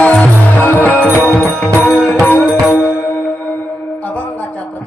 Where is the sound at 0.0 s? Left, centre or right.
Left.